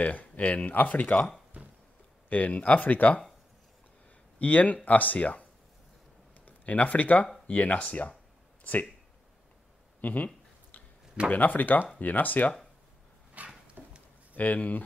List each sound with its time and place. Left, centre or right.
0.0 s speech: left
1.6 s a sound: right
2.2 s speech: left
4.4 s speech: left
10.0 s a sound: left
11.3 s speech: left
13.4 s dog: right
13.8 s a sound: centre
14.3 s speech: left